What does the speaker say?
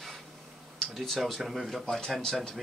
I did say I was going to move it up by 10 cm.